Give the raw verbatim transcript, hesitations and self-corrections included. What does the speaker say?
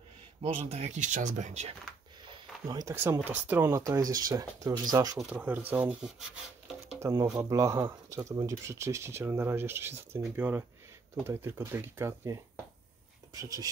Może to jakiś czas będzie. No i tak samo ta strona, to jest jeszcze, to już zaszło trochę rdzą. Ta nowa blacha, trzeba to będzie przeczyścić, ale na razie jeszcze się za to nie biorę. Tutaj tylko delikatnie to przeczyściłem.